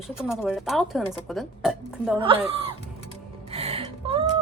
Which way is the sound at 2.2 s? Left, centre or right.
Centre.